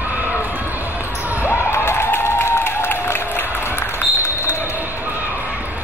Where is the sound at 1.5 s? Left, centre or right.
Left.